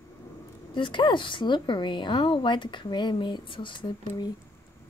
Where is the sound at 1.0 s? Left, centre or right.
Left.